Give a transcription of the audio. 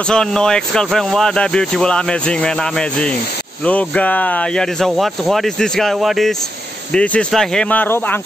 So no ex-girlfriend, what a beautiful, amazing man, amazing. Look, guys, here is a what is this guy? What is this? Is the hammer of.